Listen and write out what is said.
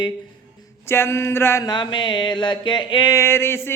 ಚಂದ್ರನ ಮೇಲಕ್ಕೆ ಏರಿಸಿ.